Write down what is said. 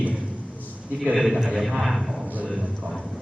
ที่เกินศักยภาพของอำเภอของ